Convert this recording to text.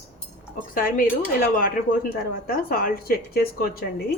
ఒకసారి మీరు ఇలా వాటర్ పోసిన తర్వాత సాల్ట్ చెక్ చేసుకోవచ్చండి.